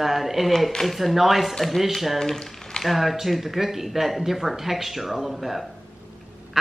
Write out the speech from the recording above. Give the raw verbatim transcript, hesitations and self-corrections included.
And it, it's a nice addition uh, to the cookie, that different texture a little bit.